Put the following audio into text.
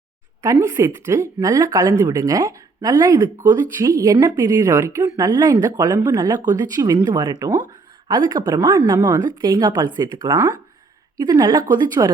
தண்ணி சேர்த்துட்டு நல்லா கலந்து விடுங்க. நல்லா இது கொதித்து எண்ணெய் பிரிகிற வரைக்கும் நல்லா இந்த குழம்பு நல்லா கொதித்து வெந்து வரட்டும். அதுக்கப்புறமா நம்ம வந்து தேங்காய் பால் சேர்த்துக்கலாம். இது நல்லா கொதித்து வர.